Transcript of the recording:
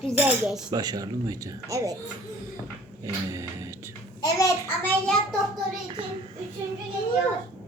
Güzel geçti. Başarılı mıydı? Evet. Evet. Evet, ameliyat doktoru için üçüncü geliyor.